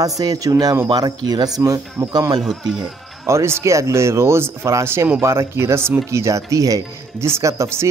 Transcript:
से चूना मुबारक की रस्म मुकम्मल होती है और इसके अगले रोज़ फ़राश मुबारक की रस्म की जाती है, जिसका तफसील।